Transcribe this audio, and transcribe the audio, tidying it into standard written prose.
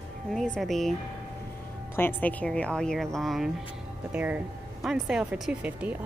And these are the plants they carry all year long, but they're on sale for $2.50.